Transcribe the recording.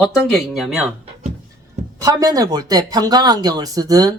어떤 게 있냐면 화면을 볼 때 편광안경을 쓰든